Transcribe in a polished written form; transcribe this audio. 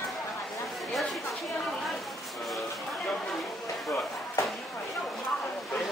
我要去。